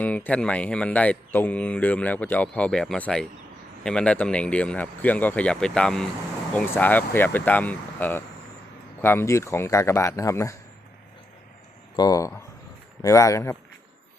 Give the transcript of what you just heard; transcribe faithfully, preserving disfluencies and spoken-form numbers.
แท่นใหม่ให้มันได้ตรงเดิมแล้วก็จะเอาเพลาแบบมาใส่ ให้มันได้ตำแหน่งเดิมนะครับ เครื่องก็ขยับไปตามองศาครับขยับไปตาม ความยืดของกากบาทนะครับนะ ก็ ไม่ว่ากันครับ